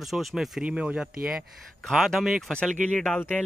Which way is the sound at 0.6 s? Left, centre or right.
Centre.